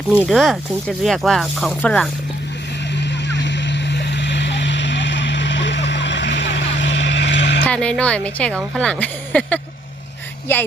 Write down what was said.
นี่เด้อถึงจะเรียกว่าของฝรั่ง ถ้าน้อยๆไม่ใช่ของฝรั่ง ใหญ่